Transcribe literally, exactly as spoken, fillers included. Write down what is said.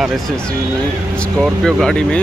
R S S में Scorpio गाड़ी में।